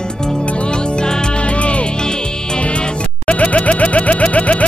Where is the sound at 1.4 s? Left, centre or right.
Left.